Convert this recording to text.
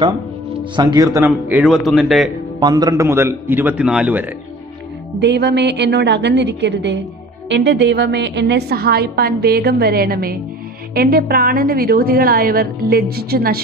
സങ്കീർത്തനം 71-ന്റെ 12 മുതൽ 24 വരെ. ദൈവമേ, എന്നോട് അകന്നിരിക്കരുതേ. എന്റെ ദൈവമേ, എന്നെ സഹായിപ്പാൻ വേഗം വരേണമേ. എന്റെ പ്രാണന് വിരോധികളായവർ ലജ്ജിച്ചു.